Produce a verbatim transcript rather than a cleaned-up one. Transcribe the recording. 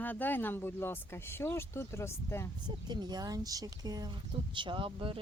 Нагадай нам, будь ласка, що ж тут росте? Це тим'янчики, тут чабери.